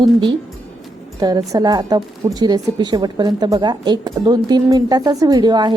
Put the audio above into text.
बुंदी. तर चला आता पुढची रेसिपी शेवटपर्यंत बघा. एक 2-3 मिनिटाचाच व्हिडिओ आहे.